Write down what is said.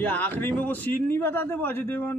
ये आखिरी में वो सीन नहीं बताते वो अजय देवगन।